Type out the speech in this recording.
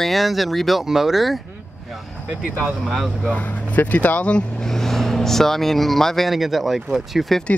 Trans and rebuilt motor? Yeah, 50,000 miles ago. 50,000? So I mean, my Vanagon's at like, what, 250?